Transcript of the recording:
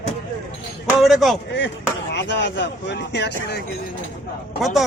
কও এটা কও। কত?